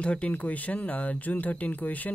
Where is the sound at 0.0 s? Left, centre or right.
Left.